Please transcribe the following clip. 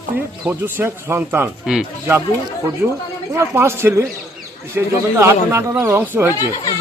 ফজু শেখ সন্তান, জাদু ফজু, ওনার 5 ছেলে। সেই জমিটা 8 আনা অংশ হয়েছে।